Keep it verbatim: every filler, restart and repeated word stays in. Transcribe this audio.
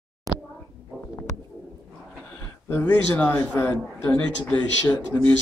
The reason I've uh, donated the shirt to the museum.